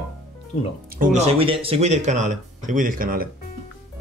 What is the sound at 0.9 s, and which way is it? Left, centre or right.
Speech, right.